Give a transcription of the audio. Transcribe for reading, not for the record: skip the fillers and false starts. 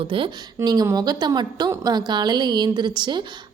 நீங்கள் முகத்தை மட்டும் காலையில் ஏந்திரிச்சு.